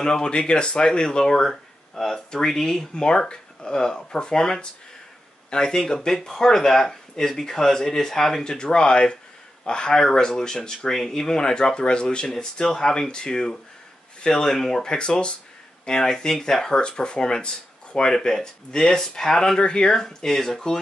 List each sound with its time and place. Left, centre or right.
0.0 s speech: left
8.5 s speech: left
12.4 s speech: centre